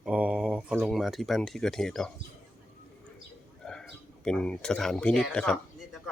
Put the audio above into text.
อ๋อเขาลงมาที่บ้านที่เกิดเหตุเนาะ เป็นสถานพินิจนะครับ